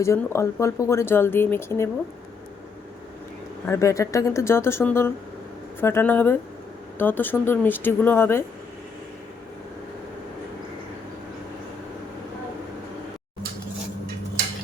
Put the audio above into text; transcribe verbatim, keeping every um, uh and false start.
ওই জন্য অল্প অল্প করে জল দিয়ে মেখে নেব। আর ব্যাটারটা কিন্তু যত সুন্দর ফেটানো হবে তত সুন্দর মিষ্টিগুলো হবে।